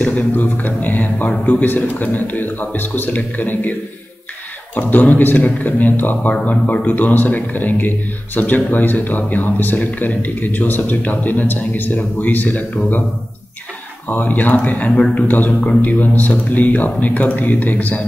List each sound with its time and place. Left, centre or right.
0.0 s a sound: left
1.4 s speech: left
4.7 s speech: left
14.0 s speech: left